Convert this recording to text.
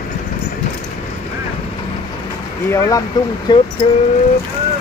เกี่ยวลั่นทุ่งชึบชึบ